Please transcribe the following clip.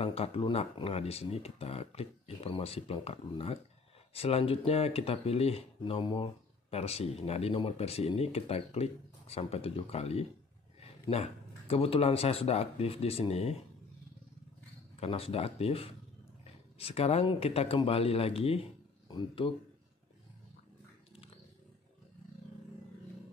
Perangkat lunak. Nah, di sini kita klik informasi perangkat lunak. Selanjutnya kita pilih nomor versi. Nah, di nomor versi ini kita klik sampai 7 kali. Nah, kebetulan saya sudah aktif di sini. Karena sudah aktif, sekarang kita kembali lagi untuk